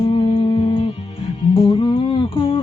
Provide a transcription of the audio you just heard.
Mu rugo.